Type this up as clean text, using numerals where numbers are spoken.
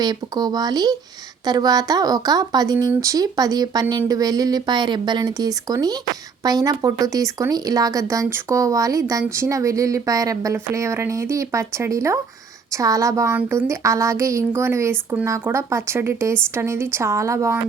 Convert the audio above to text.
వేపుకోవాలి. తరువాత ఒక 10 నుంచి 12 వెల్లుల్లిపాయ రెబ్బలను తీసుకొని పైన పొట్టు తీసుకొని ఇలాగ దంచుకోవాలి. దంచిన వెల్లుల్లిపాయ రెబ్బల ఫ్లేవర్ అనేది ఈ పచ్చడిలో చాలా బాగుంటుంది. అలాగే ఇంగువను వేసుకున్నా కూడా పచ్చడి టేస్ట్ అనేది చాలా బాగుంటుంది.